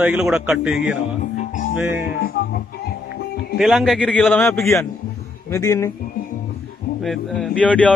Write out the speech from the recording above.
කියලා ගොඩක් කට්ටිය කියනවා. මේ තෙලං කැකිරි කියලා තමයි අපි කියන්නේ. මේ තියෙන්නේ. මේ දියවැඩියාවට.